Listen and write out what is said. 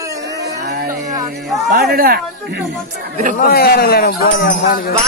பாடுடா.